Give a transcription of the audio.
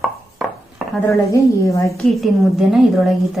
ಅದರೊಳಗೆ ಈ ಅಕ್ಕಿ ಹಿಟ್ಟಿನ ಮುದ್ದೆನ ಇದರೊಳಗೆ ಈ ಥರ.